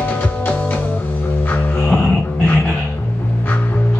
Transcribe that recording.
I don't need it.